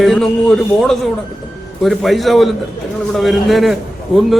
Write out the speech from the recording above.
ഇതിനൊന്നും ഒരു ബോണസ് കൂടെ കിട്ടും, ഒരു പൈസ പോലും തരും. നിങ്ങളിവിടെ വരുന്നതിന് ഒന്ന്.